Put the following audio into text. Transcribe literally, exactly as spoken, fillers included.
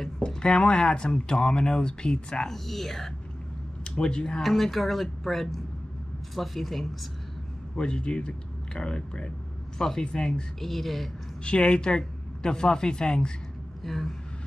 Pamela had some Domino's pizza. Yeah. What'd you have? And the garlic bread fluffy things. What'd you do? The garlic bread fluffy things. Eat it. She ate the, the fluffy things. Yeah.